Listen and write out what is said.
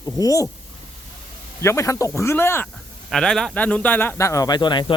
โอ้โห ยังไม่ทันตกพื้นเลยอ่ะ อ่ะได้ละด้านนู้นได้ละด้านต่อไปตัวไหนตัว